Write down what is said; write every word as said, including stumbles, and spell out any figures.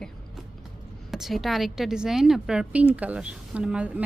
আচ্ছা, এটা আরেকটা ডিজাইন, আপনার পিঙ্ক কালার, মানে।